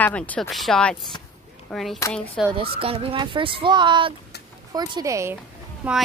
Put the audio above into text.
Haven't took shots or anything, so this is gonna be my first vlog for today. My